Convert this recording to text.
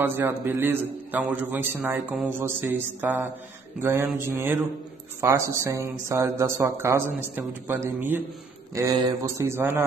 Rapaziada, beleza? Então hoje eu vou ensinar aí como você está ganhando dinheiro fácil sem sair da sua casa nesse tempo de pandemia. Vocês vão